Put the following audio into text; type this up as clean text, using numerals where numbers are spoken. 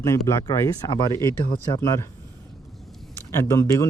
Black rice, আবার এইটা হচ্ছে আপনার একদম বেগুনি।